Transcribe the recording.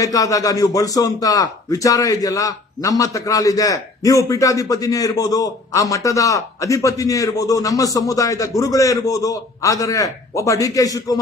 ಬೇಕಾದಾಗ ನೀವು ಬಳಸುವಂತ ವಿಚಾರ ಇದೆಯಲ್ಲ, ನಮ್ಮ ತಕರಾರಿದೆ. ನೀವು ಪೀಠಾಧಿಪತಿನೇ ಇರ್ಬೋದು, ಆ ಮಠದ ಅಧಿಪತಿನೇ ಇರ್ಬೋದು, ನಮ್ಮ ಸಮುದಾಯದ ಗುರುಗಳೇ ಇರ್ಬೋದು, ಆದರೆ ಒಬ್ಬ ಡಿ.ಕೆ. ಶಿವಕುಮಾರ್.